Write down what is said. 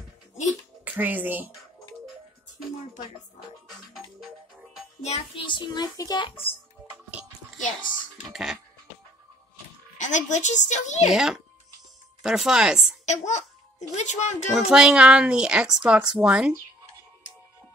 Crazy. Two more butterflies. Now can you swing my pickaxe? Yes. Okay. And the glitch is still here. Yep. Butterflies. It won't. The glitch won't go. We're playing on the Xbox One.